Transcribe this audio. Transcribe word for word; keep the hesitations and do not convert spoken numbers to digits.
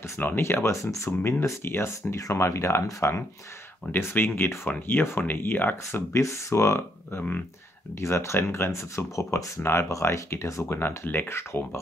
Es noch nicht, aber es sind zumindest die ersten, die schon mal wieder anfangen. Und deswegen geht von hier, von der I-Achse bis zur ähm, dieser Trenngrenze zum Proportionalbereich, geht der sogenannte Leckstrombereich.